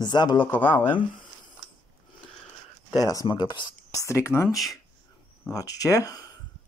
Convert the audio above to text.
Zablokowałem. Teraz mogę pstryknąć. Zobaczcie.